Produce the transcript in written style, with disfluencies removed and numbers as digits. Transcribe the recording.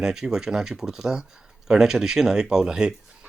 देण्याची वचनाची पूर्तता करण्याच्या दिशेनं एक पाऊल आहे.